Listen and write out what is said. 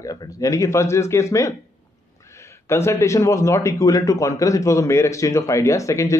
गया friends. यानी कि फर्स्ट जजेस केस में consultation was not equivalent to concurrence, it was a mere exchange of ideas. Second.